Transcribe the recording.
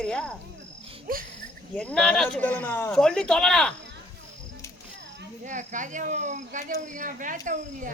என்னடா சொல்லி தொலைடா. கதையை விடுங்க, வேட்டை விடுங்க.